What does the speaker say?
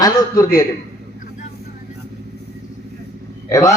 আমি উত্তর দিয়ে দেব। এবার।